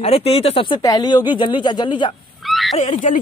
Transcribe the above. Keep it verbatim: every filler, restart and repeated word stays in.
अरे तेरी तो सबसे पहली होगी, जल्दी जा जल्दी जा। अरे अरे जल्दी।